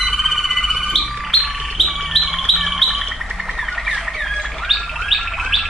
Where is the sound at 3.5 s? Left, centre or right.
Centre.